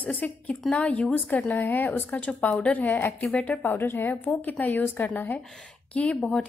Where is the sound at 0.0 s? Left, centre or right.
Left.